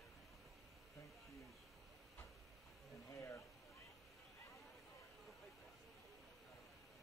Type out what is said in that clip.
Pink shoes and hair.